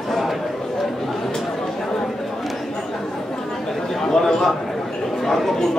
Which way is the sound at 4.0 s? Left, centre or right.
Centre.